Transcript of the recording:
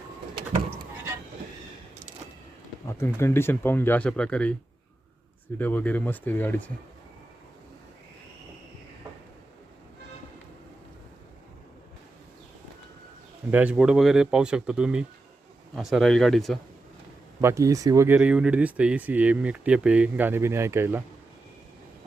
आतून कंडिशन पाहून घ्या अशा प्रकारे. सीटं वगैरे मस्त आहेत गाडीचे. डॅशबोर्ड वगैरे पाहू शकता तुम्ही, असा राहील गाडीचा. बाकी AC वगैरे युनिट दिसतं, AC आहे, मिक टेप आहे गाणे बिणे ऐकायला.